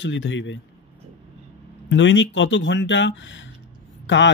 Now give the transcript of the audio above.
চলিতে হইবে। দৈনিক কত ঘন্টা কাজ?